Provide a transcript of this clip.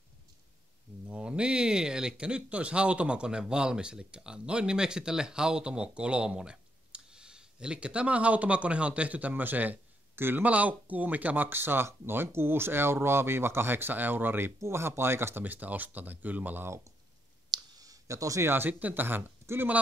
No niin, eli nyt olisi hautomokone valmis, eli annoin nimeksi tälle Hautomo Kolmonen. Eli tämä hautomokonehan on tehty tämmöiseen kylmälaukkuun, mikä maksaa noin 6 euroa – 8 euroa, riippuu vähän paikasta, mistä ostaa tämän kylmälaukun. Ja tosiaan sitten tähän.